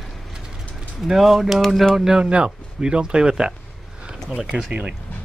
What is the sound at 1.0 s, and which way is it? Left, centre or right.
Speech, centre.